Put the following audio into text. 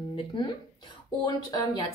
Und ja,